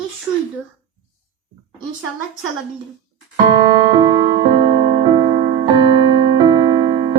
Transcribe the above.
Şuydu. İnşallah çalabilirim.